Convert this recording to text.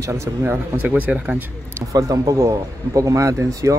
A las consecuencias de las canchas. Nos falta un poco más de atención.